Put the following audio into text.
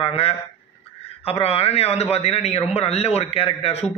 அப்புறம் அனன்யா வந்து பார்த்தீங்கன்னா நீங்கள் ரொம்ப நல்ல ஒரு கேரக்டர், சூப்பர்.